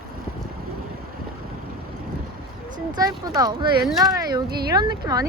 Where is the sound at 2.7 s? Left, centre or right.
Centre.